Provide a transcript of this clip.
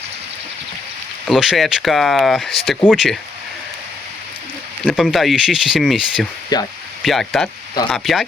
Лошечка з текучі. Не пам'ятаю, їй 6 чи 7 місяців. 5. 5, так? Так. А, 5?